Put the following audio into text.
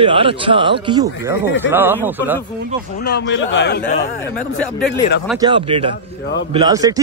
यार अच्छा की हो गया, हौसला हौसला। फोन को फोन आप में लगाए होता। मैं तुमसे अपडेट ले रहा था ना, क्या अपडेट है बिलाल सेठी?